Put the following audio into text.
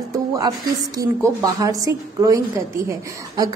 तो वो आपकी स्किन को बाहर से ग्लोइंग करती है।